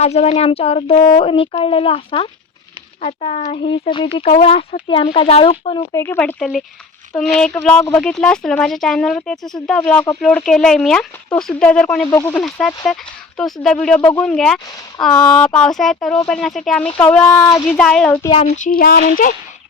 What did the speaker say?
आजोबाने आमच्या अर्धो निकळलेलो असा. आता ही सगळी जी कवळं असतात ती आमका जाळूक पण उपयोगी पडतली. तुम्ही एक व्लॉग बघितला असलो माझ्या चॅनलवर, त्याचंसुद्धा व्लॉग अपलोड केलं आहे मी. तो सुद्धा जर कोणी बघूक नसात तर तो सुद्धा व्हिडिओ बघून घ्या. पावसाळ्यात तरव करण्यासाठी आम्ही कवळा जी जाळलं होती आमची ह्या म्हणजे.